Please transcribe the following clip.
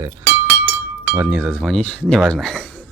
Ładnie zadzwonić. Nieważne.